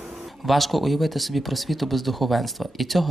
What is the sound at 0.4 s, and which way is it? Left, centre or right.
Speech, centre.